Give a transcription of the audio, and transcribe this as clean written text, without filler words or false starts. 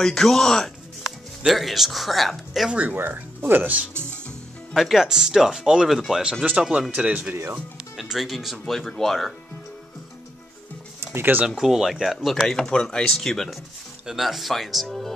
My God! There is crap everywhere. Look at this. I've got stuff all over the place. I'm just uploading today's video and drinking some flavored water because I'm cool like that. Look, I even put an ice cube in it. Isn't that fancy?